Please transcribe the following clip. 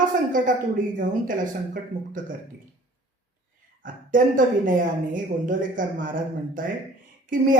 संकटात उडी घेऊन त्याला संकटमुक्त करतील. अत्यंत विनयाने गोंदवलेकर महाराज म्हणताय की मी.